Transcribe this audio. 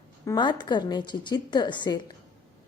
मात करण्याची जिद्द असेल.